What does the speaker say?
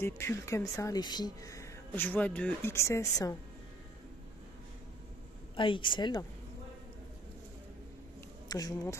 Des pulls comme ça, les filles. Je vois de XS à XL. Je vous montre.